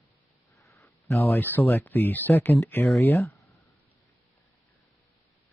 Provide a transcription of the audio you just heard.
Now I select the second area.